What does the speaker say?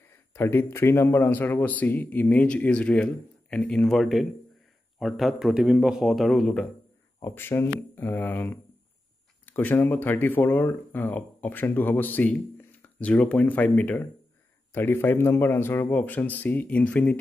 33 number answer হ'ব C, image is real and inverted, অৰ্থাৎ প্ৰতিবিম্ব সৎ আৰু ওলোটা। Option question number 34ৰ অপশ্যনটো হ'ব C, 0.5 meter. 35 number answer হ'ব option C, infinity.